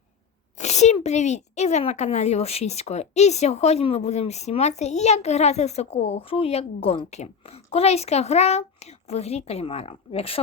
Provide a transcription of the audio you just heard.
Всім привіт! І ви на каналі Вовчисько. І сьогодні ми будемо знімати, як грати в таку гру, як гонки. Корейська гра в грі кальмара. Якщо